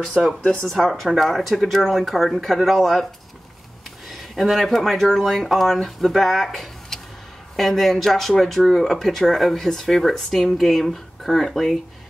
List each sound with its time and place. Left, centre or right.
0.0 s speech: centre
0.4 s speech: left
0.7 s speech: centre
4.1 s speech: centre